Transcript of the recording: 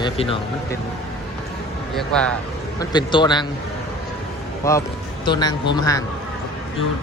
พี่น้องมันเป็น เรียกว่ามันเป็นโต๊ะนั่ง เพราะโต๊ะนั่งผมห่าง อยู่